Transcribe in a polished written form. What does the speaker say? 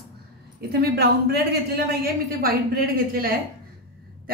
इथे मी brown bread घेतलेला नाहीये, मी ते व्हाईट ब्रेड घेतलेला आहे.